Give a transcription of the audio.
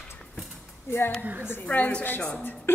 Yeah, with the French accent.